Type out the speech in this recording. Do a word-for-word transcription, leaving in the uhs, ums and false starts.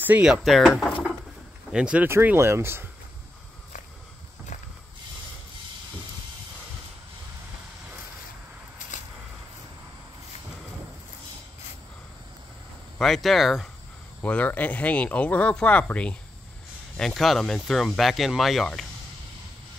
See up there into the tree limbs. Right there, where they're hanging over her property, and cut them and threw them back in my yard.